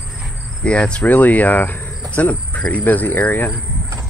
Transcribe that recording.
Yeah, it's really, it's in a pretty busy area.